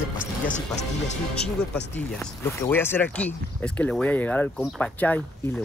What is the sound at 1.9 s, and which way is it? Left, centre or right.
Speech, centre.